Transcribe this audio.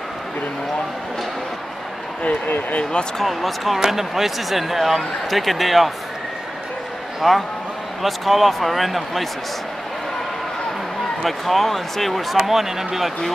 Get a new one. Hey, hey, hey, let's call random places and take a day off. Huh? Let's call off our random places. Like call and say we're someone and then be like, we